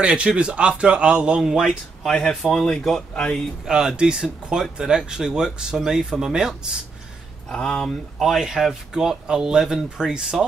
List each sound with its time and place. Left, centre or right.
0.0 s speech: centre
2.0 s speech: centre
3.6 s speech: centre
7.5 s speech: centre
8.2 s speech: centre